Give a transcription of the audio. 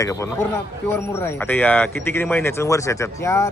आहे का पूर्ण? पूर्ण प्युअर मुर्रा आहे. आता या किती किती महिन्याचं, वर्षाच्या? या.